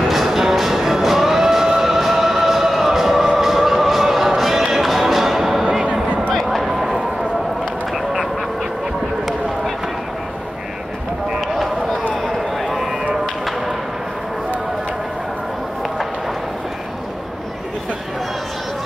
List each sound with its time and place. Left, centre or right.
0.1 s music: centre
6.3 s a sound: centre
7.9 s duck: centre
11.4 s run: centre